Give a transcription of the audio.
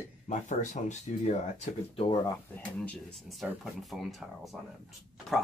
My first home studio, I took a door off the hinges and started putting foam tiles on it.